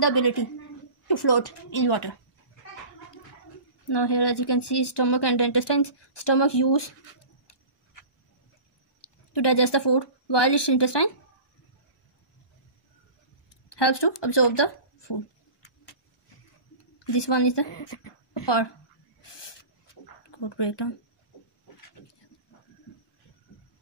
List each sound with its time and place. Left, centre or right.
0.0 s speech: left
3.9 s speech: left
9.3 s a woman's voice: left
13.7 s speech: left
17.0 s a woman's voice: left
20.2 s speech: left